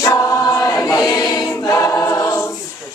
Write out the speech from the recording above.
Chiming bells.